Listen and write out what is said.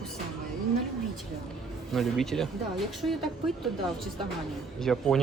Саме, на любителя. На любителя. Да, якщо я так пить, то да, в чистогані. Я понял.